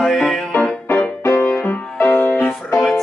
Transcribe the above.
Die freut.